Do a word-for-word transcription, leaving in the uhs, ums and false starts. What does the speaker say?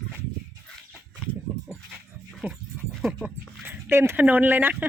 เต็มถนนเลยนะ